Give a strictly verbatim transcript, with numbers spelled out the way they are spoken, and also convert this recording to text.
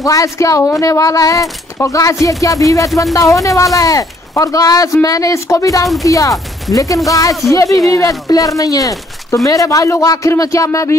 Guys क्या होने वाला है। और गाइस ये क्या we batch बंदा होने वाला है। और गाइस मैंने इसको भी डाउन किया, लेकिन गाइस ये भी we batch player नहीं है। तो मेरे भाई लोग आखिर में क्या मैं भी।